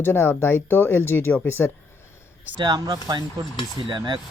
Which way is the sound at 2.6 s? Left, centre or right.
Right.